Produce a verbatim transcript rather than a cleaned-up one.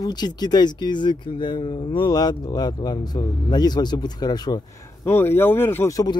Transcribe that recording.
Учить китайский язык. Ну ладно, ладно, ладно. Всё. Надеюсь, у вас все будет хорошо. Ну, я уверен, что все будет.